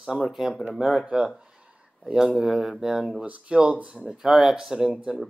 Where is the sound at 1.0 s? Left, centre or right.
Centre.